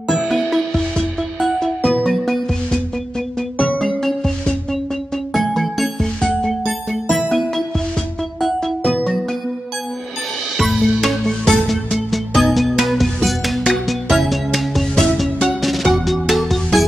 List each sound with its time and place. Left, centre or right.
0.1 s music: centre
3.5 s music: left
3.8 s music: centre
10.6 s music: centre